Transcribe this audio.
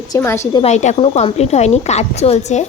হচ্ছে মাসিদের বাড়িটা এখনও কমপ্লিট হয়নি, কাজ চলছে।